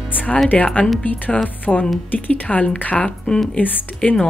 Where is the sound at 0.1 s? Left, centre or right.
Left.